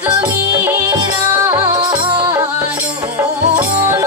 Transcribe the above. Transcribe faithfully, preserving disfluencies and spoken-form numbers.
Meera.